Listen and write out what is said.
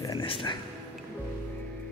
Vean esta.